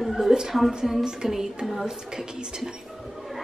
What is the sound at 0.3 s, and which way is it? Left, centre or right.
A woman's voice, centre.